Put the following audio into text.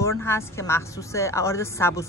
هست که مخصوص آرد سبوس.